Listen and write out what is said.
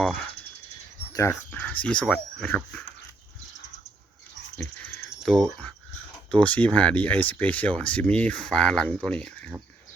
จากศรีสวัสดิ์นะครับ นี่ ตัว 45 DI Special สิมีฝาหลังตัวนี้นะครับ